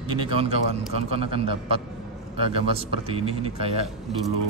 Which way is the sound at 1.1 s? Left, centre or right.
Centre.